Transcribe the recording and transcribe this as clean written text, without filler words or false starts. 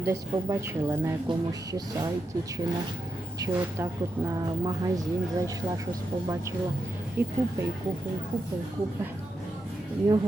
Десь побачила на якомусь чи сайті, чи отак от на магазин зайшла, щось побачила. І купе, і купе, і купе, і купе. В нього.